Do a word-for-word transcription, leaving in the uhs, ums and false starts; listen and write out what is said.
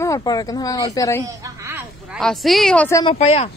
Mejor para que no se vayan a golpear ahí. Ajá, por ahí. Así, José, más para allá.